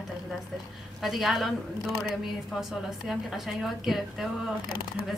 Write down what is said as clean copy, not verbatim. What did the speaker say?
تو دستش. و دیگه الان دو ره می فا سل لا سی هم که قشنگ یاد گرفته و می‌تونه.